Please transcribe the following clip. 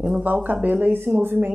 Enluvar o cabelo é esse movimento.